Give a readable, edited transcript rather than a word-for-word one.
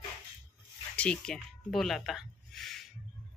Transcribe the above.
ठीक आहे, बोल आता.